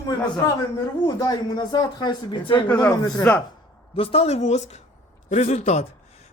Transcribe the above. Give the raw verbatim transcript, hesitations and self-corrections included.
Ми направимо мерву, дай йому назад, хай собі це, Як той казав, воно нам не треба. Взад. Достали воск. Результат.